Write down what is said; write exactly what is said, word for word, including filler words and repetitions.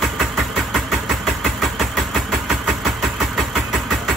(no speech)